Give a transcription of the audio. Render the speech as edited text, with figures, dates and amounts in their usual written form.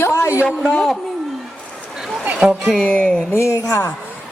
ป้ายยกรอบ โอเค นี่ค่ะ